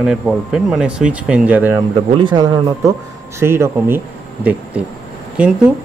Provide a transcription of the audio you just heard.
Ball pen, মানে switch pen যাদের আমরা বলি সাধারণত, সেই রকমই দেখতে, কিন্তু।